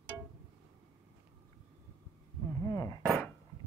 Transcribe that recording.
Aha.